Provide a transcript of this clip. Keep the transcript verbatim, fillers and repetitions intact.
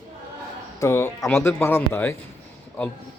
তো আমাদের বারান্দায় অল্প।